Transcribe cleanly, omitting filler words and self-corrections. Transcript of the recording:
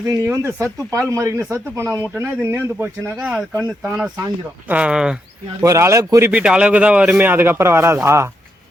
இது நீ வந்து சத்து பால் மாதிரின்னு சத்து பண்ணாம விட்டேன்னா இது நேர்ந்து போச்சுனாக்கா அது கண்ணு தானாக சாஞ்சிரும். ஒரு அளவு குறிப்பிட்ட அளவுக்கு தான் வருமே, அதுக்கப்புறம் வராதா?